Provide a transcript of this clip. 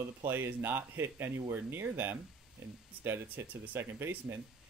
The play is not hit anywhere near them, instead it's hit to the second baseman.